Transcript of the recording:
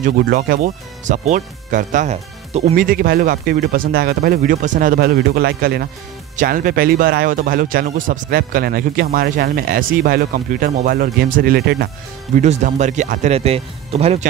जो good lock है वो सपोर्ट करता है। तो उम्मीद है कि भाई लोग आपके वीडियो पसंद आएगा। तो भाई लोग वीडियो पसंद आए तो भाई लोग वीडियो को लाइक कर लेना, चैनल पे पहली बार आए हो तो भाई लोग चैनल को सब्सक्राइब कर लेना, क्योंकि हमारे चैनल में ऐसी ही भाई लोग कंप्यूटर, मोबाइल और गेम से रिलेटेड ना वीडियोस दम भर के आते रहते हैं। तो भाई लोग।